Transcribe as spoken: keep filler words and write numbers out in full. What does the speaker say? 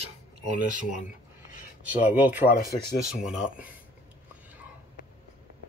On this one. So I will try to fix this one up.